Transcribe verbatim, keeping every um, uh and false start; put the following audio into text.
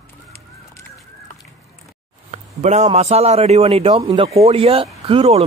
இப்போ நாங்கள் மசாலா ரெடி பண்ணிட்டோம். இந்த கோழியை கீரோலும்.